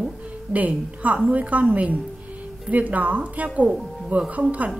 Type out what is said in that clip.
để họ nuôi con mình. Việc đó theo cụ vừa không thuận.